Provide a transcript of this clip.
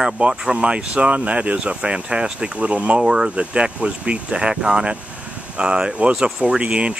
I bought from my son. That is a fantastic little mower. The deck was beat to heck on it. It was a 40-inch.